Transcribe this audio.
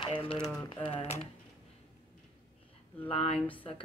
A little lime sucker.